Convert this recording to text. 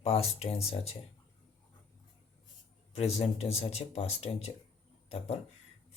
Past tense আছে, present tense আছে, past tense, তারপর।